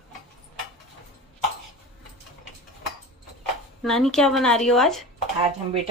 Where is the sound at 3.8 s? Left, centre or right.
Centre.